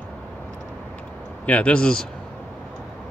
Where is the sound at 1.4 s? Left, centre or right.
Left.